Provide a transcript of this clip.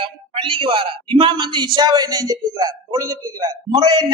பள்ளிக்கு வாரார். இமாம் வந்து இஷாவை இணைஞ்சிட்டு இருக்கிறார், தொழுதுட்டு இருக்கிறார். முறை என்ன?